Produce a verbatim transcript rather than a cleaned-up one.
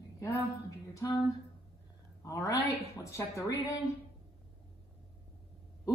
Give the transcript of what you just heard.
There you go, under your tongue. All right, let's check the reading.